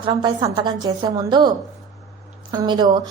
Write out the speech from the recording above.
పత్రంపై సంతకం చేసే ముందు మీరు